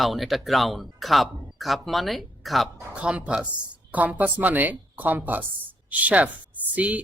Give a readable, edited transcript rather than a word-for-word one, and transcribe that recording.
এটা crown. Cup, cup মানে cup. Compass, compass মানে compass. Chef,